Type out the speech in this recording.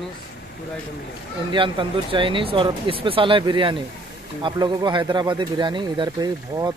पूरा आइटम मिलेगा। इंडियन तंदूर चाइनीज़ और स्पेशल है बिरयानी। आप लोगों को हैदराबादी बिरयानी इधर पे ही बहुत।